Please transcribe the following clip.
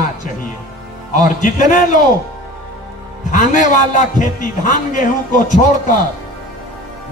चाहिए। और जितने लोग खाने वाला खेती धान गेहूं को छोड़कर।